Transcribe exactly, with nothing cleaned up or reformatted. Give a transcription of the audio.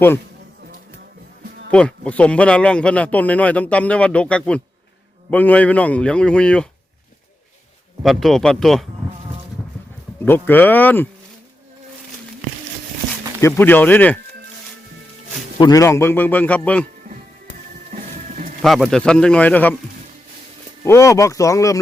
พุ่น พุ่นบักสมเพิ่นน่ะร่องเพิ่นน่ะต้นน้อยๆต่ำๆแต่ว่าดกกักพุ่น เบิ่งหน่วยพี่น้องเหลียงหุยๆอยู่ ปัดโตปัดโต ดกเกิน เก็บผู้เดียวนี่นี่ พุ่นพี่น้องเบิ่งเบิ่งเบิ่งครับเบิ่ง ภาพอาจจะสั้นจังหน่อยนะครับ โอ้บอกสองเริ่ม